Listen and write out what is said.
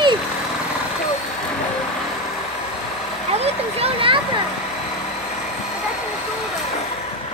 Hij moet hem zo laten. Dat is in de zolder.